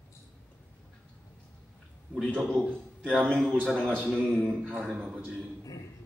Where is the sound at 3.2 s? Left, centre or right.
Centre.